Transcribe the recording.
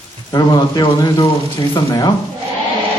여러분 어때요? 오늘도 재밌었나요?